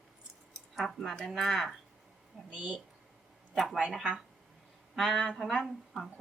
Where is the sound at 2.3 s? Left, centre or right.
Centre.